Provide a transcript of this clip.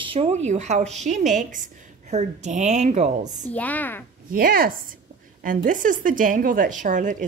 Show you how she makes her dangles. Yeah. Yes. And this is the dangle that Charlotte